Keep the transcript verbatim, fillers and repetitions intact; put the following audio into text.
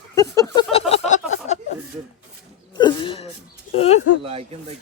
ಅಲ್ಲ, ಆಕಿಂದ.